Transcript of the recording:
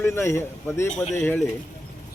ಪದೇ ಪದೇ ಹೇಳಿ.